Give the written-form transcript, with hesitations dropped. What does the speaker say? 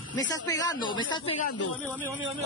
Me estás pegando, me estás pegando. Amigo, amigo, amigo, amigo.